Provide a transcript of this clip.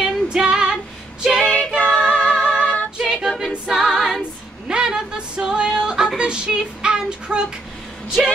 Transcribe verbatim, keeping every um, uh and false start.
Dad. Jacob, Jacob and Sons, men of the soil, of the sheaf and crook.